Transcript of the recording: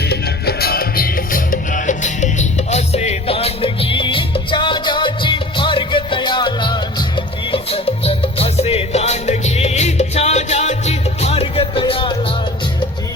असे दांडगी इच्छा ज्याची, मार्ग तयाला मिळती सत्तर. असे दांडगी इच्छा ज्याची, मार्ग तयाला मिळती.